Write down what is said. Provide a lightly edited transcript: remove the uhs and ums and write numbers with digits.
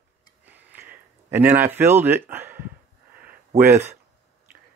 And then I filled it with